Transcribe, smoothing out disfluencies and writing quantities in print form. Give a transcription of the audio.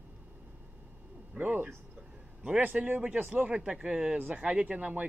Ну, если любите слушать, так заходите на мой